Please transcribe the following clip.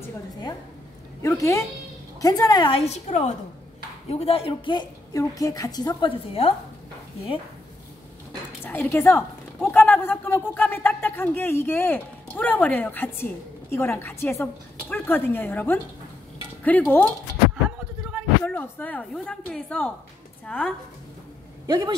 찍어주세요. 이렇게 괜찮아요. 아이 시끄러워도. 여기다 이렇게 같이 섞어주세요. 예. 자, 이렇게 해서 꽃감하고 섞으면 꽃감이 딱딱한 게 이게 불어버려요. 같이. 이거랑 같이 해서 불거든요, 여러분. 그리고 아무것도 들어가는 게 별로 없어요. 이 상태에서 자, 여기 보시면.